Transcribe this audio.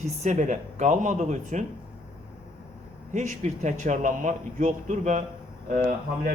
Hissə belə qalmadığı üçün heç bir təkrarlanma yoxdur və hamiləlik.